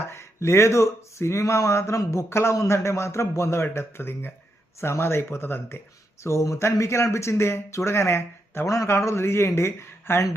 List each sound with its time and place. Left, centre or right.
0.0 s speech: left
6.2 s speech: left